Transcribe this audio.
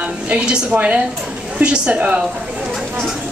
Are you disappointed? Who just said oh?